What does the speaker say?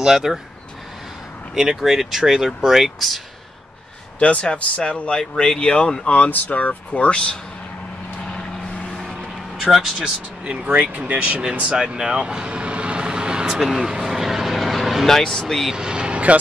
Leather, integrated trailer brakes. Does have satellite radio and OnStar, of course. Truck's just in great condition inside and out. It's been nicely